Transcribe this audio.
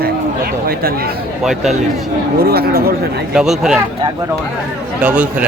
কত? 45। 45। গরু একটা double frame. Double frame. একবার double. Double frame.